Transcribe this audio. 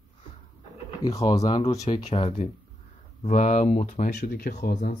این خازن رو چک کردیم و مطمئن شدیم که خازن.